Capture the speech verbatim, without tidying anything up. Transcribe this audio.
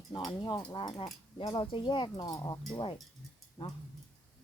หน่อนี้ออกรากแล้ว เดี๋ยวเราจะแยกหน่อออกด้วย เนาะ